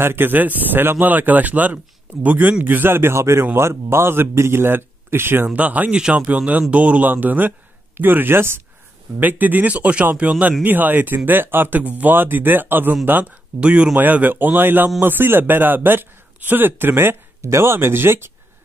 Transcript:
Herkese selamlar arkadaşlar. Bugün güzel bir haberim var. Bazı bilgiler ışığında hangi şampiyonların doğrulandığını göreceğiz. Beklediğiniz o şampiyonlar nihayetinde artık vadide adından duyurmaya ve onaylanmasıyla beraber söz ettirmeye devam edecek.